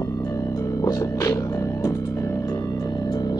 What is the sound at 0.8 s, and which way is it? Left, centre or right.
Music, left.